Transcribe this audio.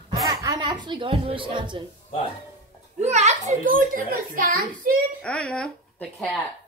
I'm actually going to Wisconsin. But you're actually going to Wisconsin? I don't know. The cat.